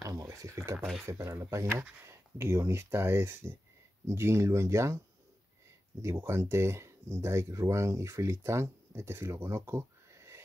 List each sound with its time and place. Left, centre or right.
0.0 s speech: right
6.0 s speech: right